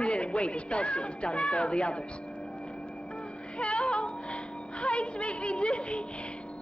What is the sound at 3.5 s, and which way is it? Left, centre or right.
Music, left.